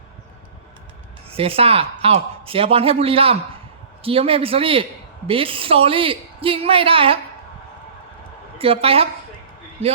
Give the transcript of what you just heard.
เซซ่า เอาเสียบอลให้บุรีรัมย์ กิโยเม่บิสโซลี่บิสโซลี่ยิงไม่ได้ครับ เกือบไปครับ